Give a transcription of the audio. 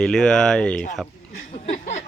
เรื่อยๆครับ